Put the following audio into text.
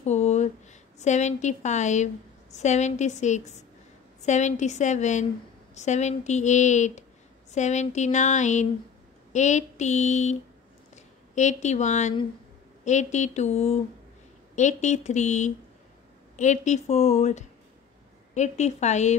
4, 75, 76, 77, 78, 79, 80, 81, 82, 83, 84, 85.